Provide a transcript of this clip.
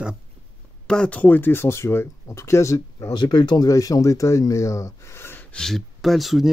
Ça n'a pas trop été censuré. En tout cas, j'ai pas eu le temps de vérifier en détail, mais j'ai pas le souvenir.